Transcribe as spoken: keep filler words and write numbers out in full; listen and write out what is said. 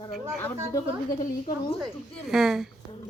আবার ভিডিও করবি দেখলে ই করবো। হ্যাঁ।